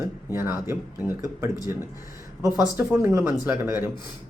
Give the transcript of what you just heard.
ഞാൻ ആദ്യം നിങ്ങൾക്ക് പഠിപ്പിച്ചു തരുന്നത്. അപ്പോൾ first of all നിങ്ങൾ മനസ്സിലാക്കേണ്ട കാര്യം,